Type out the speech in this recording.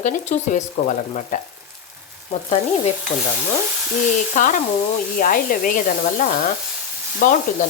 కానీ చూసి వేసుకోవాలన్నమాట. మొత్తాన్ని వేపుకుందాము. ఈ కారము ఈ ఆయిల్లో వేగేదాని వల్ల బాగుంటుంది.